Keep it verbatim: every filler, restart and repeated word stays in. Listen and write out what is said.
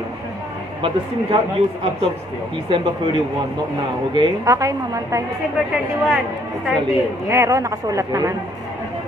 But the SIM card used up to December thirty-one, not now, okay? Okay, mamantay. December thirty-one, starting. Meron, nakasulat naman.